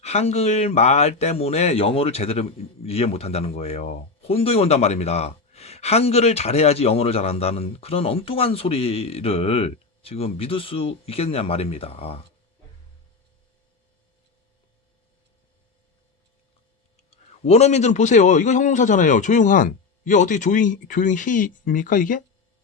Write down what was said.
한글 말 때문에 영어를 제대로 이해 못한다는 거예요. 혼동이 온단 말입니다. 한글을 잘해야지 영어를 잘한다는 그런 엉뚱한 소리를 지금 믿을 수 있겠냐 말입니다. 원어민들은 보세요. 이거 형용사잖아요. 조용한. 이게 어떻게 조용히입니까 이게?